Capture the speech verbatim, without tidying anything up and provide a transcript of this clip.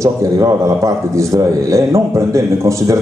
Ciò che arrivava dalla parte di Israele, non prendendo in considerazione.